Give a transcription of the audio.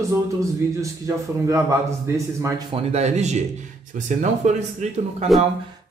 Os outros vídeos que já foram gravados desse smartphone da LG. Se você não for inscrito no canal,